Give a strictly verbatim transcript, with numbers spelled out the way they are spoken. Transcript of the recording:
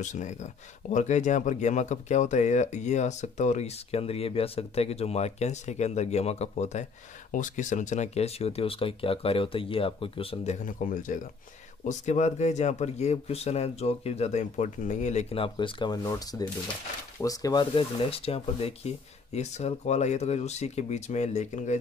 Question आएगा। और guys यहाँ पर गेमा कप क्या होता है ये आ सकता है, और इसके अंदर ये भी आ सकता है कि जो मार्केंसिया के अंदर गेमा कप होता है उसकी संरचना कैसी होती है, उसका क्या कार्य होता है, ये आपको क्वेश्चन देखने को मिल जाएगा। उसके बाद गाइस यहाँ पर ये क्वेश्चन है जो कि ज़्यादा इंपॉर्टेंट नहीं है, लेकिन आपको इसका मैं नोट्स दे दूंगा। उसके बाद गाइस नेक्स्ट यहाँ पर देखिए ये सल्क वाला, ये तो गाइस उसी के बीच में है, लेकिन गाइस।